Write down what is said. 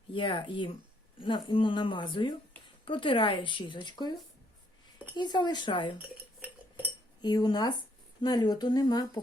Я йому намазую, протираю щіточкою і залишаю. І у нас нальоту нема.